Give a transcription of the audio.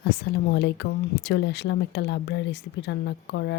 আসসালামু আলাইকুম। চলে আসলাম একটা লাবড়ার রেসিপি রান্না করার।